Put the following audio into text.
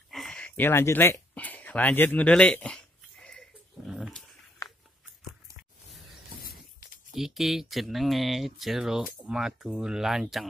Ya lanjut, Lek. Lanjut ngunduh, Lek. Iki jenenge jeruk madu lanceng.